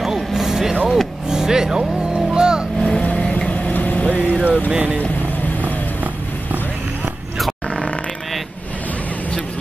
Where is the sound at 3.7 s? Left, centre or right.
Left.